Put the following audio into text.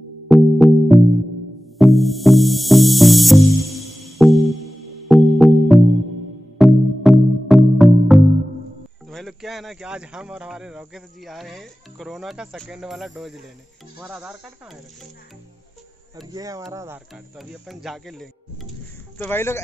तो भाई लोग क्या है ना कि आज हम और हमारे राकेश जी आए हैं कोरोना का सेकेंड वाला डोज लेने। हमारा आधार कार्ड कहाँ है राकेश? और ये है हमारा आधार कार्ड, तो अभी अपन जाके लेंगे। तो भाई लोग।